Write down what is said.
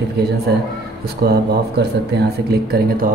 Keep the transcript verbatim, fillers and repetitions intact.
Notifications है उसको आप ऑफ़ कर सकते हैं। यहाँ से क्लिक करेंगे तो।